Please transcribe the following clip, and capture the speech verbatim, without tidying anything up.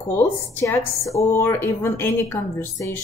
Calls, texts, or even any conversation.